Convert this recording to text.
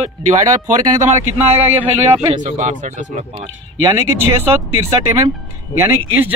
Divide by 4 करेंगे तो हमारा कितना आएगा ये वैल्यू यहाँ पे? 662.5, यानी कि 663 mm। यानी कि इस।